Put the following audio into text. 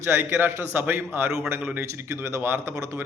ഐക്യരാഷ്ട്രസഭയും ആരോപണങ്ങൾ ഉന്നയിച്ചിരിക്കുന്നു എന്ന വാർത്ത പുറത്തു.